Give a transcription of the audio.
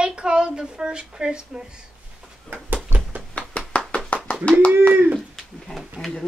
Called The First Christmas. Woo! Okay, and the